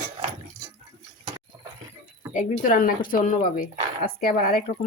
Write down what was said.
একদিন তো রান্না করছি অন্যভাবে, আজকে আবার আরেক রকম।